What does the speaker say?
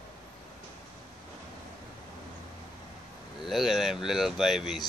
Look at them little babies.